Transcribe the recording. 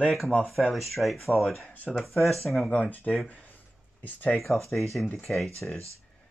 They come off fairly straightforward. So the first thing I'm going to do is take off these indicators.